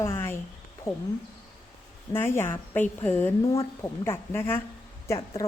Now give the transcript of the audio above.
ลายผม นะอย่าไปเผลอนวดผมดัดนะคะ จะต